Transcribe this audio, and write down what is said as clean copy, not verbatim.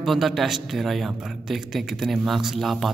बंदा टेस्ट दे रहा है यहाँ पर, देखते हैं कितने मार्क्स ला पाता।